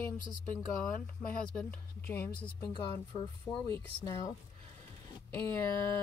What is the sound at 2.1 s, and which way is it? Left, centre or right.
Speech, centre.